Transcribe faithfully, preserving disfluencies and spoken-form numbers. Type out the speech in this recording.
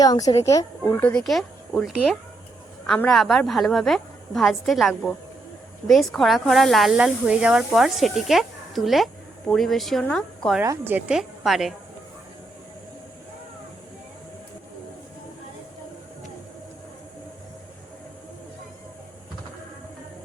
অংশটিকে উল্টো দিকে উল্টিয়ে আমরা আবার ভালোভাবে ভাজতে লাগবো। বেশ খড়া খড়া লাল লাল হয়ে যাওয়ার পর সেটিকে তুলে পরিবেশনও করা যেতে পারে।